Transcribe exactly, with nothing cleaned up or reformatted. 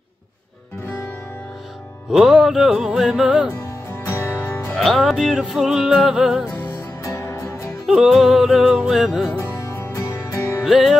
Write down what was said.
Older women are beautiful lovers. Older women, they